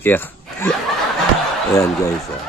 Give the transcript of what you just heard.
Kaya, ayan guys. Oh.